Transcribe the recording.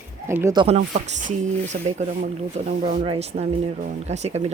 Nagluto ako ng paksiw, sabay ko nang magluto ng brown rice namin ni Ron. Kasi kami